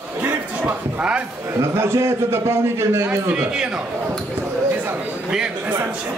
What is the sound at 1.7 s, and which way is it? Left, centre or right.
A man's voice, right.